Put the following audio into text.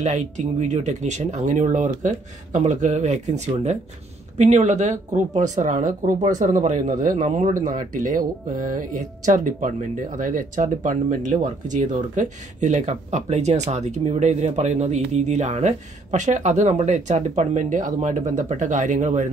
Lighting, video technician അങ്ങനെയുള്ളവർക്ക് നമ്മൾക്ക് vacancy ഉണ്ട്. പിന്നെയുള്ളത് ക്രൂ പേഴ്സറാണ്. ക്രൂ പേഴ്സർ എന്ന് പറയുന്നത് നമ്മളുടെ നാട്ടിലെ HR department, അതായത് HR ഡിപ്പാർട്ട്മെൻറ്റിൽ വർക്ക് ചെയ്തവർക്ക് ഇതിലേക്ക് അപ്ലൈ ചെയ്യാൻ സാധിക്കും. ഇവിടെ ഇതിനെ പറയുന്നത് ഈ രീതിയിലാണ്. പക്ഷേ അത് നമ്മുടെ HR department അതുമായിട്ട് ബന്ധപ്പെട്ട കാര്യങ്ങൾ വരുന്ന.